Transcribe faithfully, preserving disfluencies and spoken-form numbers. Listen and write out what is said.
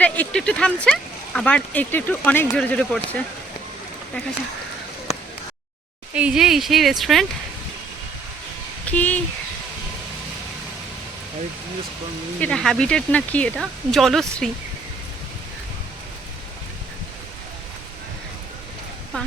একটু একটু থামছে, আবার একটু একটু অনেক জোরে জোরে পড়ছে। দেখা যাক। এই যে এই সেই রেস্টুরেন্ট, কি এটা হ্যাবিটেট না কি এটা জলশ্রী।